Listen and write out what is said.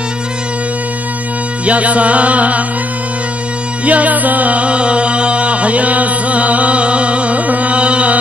يا صاح يا صاح يا صاح.